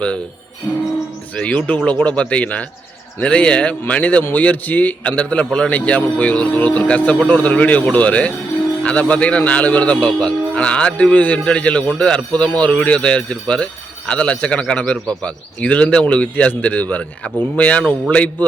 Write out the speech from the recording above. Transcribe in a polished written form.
இப்போ யூடியூப்பில் கூட பார்த்தீங்கன்னா நிறைய மனித முயற்சி அந்த இடத்துல பலனளிக்காமல் போய் ஒருத்தர் கஷ்டப்பட்டு ஒருத்தர் வீடியோ போடுவார், அதை பார்த்தீங்கன்னா 4 பேர் தான் பார்ப்பாங்க. ஆனால் ஆர்டிஃபிஷியல் இன்டெலிஜென்ஸை கொண்டு அற்புதமாக ஒரு வீடியோ தயாரிச்சிருப்பார், அதை லட்சக்கணக்கான பேர் பார்ப்பாங்க. இதுலேருந்தே உங்களுக்கு வித்தியாசம் தெரியுது பாருங்கள். அப்போ உண்மையான உழைப்பு.